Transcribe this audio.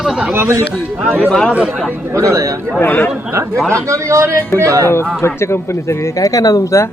बच्चे कंपनी सगळे. काय काय नाव तुमचा?